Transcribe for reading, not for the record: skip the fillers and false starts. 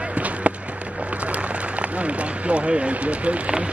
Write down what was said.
那你当叫黑人觉得。